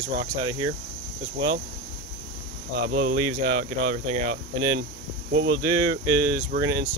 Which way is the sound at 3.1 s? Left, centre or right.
Right.